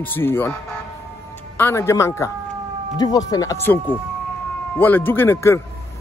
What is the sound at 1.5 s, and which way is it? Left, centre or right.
Speech, centre.